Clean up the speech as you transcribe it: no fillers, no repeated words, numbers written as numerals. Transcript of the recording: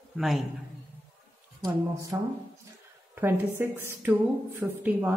9. One more sum. 26, 2, 51.